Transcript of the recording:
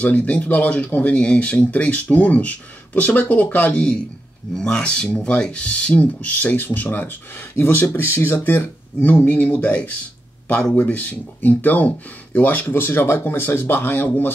Ali dentro da loja de conveniência, em 3 turnos, você vai colocar ali, no máximo, vai, 5, 6 funcionários. E você precisa ter, no mínimo, 10 para o EB5. Então, eu acho que você já vai começar a esbarrar em algumas